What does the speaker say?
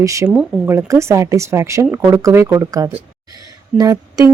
விஷயமும் உங்களுக்கு சாட்டிஸ்ஃபேக்ஷன் கொடுக்கவே கொடுக்காது. நத்திங்.